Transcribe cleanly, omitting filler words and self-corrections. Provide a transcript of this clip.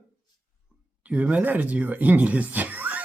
Düğmeler diyor İngiliz diyor.